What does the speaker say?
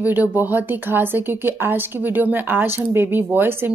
Video बहुत ही खास है क्योंकि आज की वीडियो में आज हम बेबी बॉय SIM.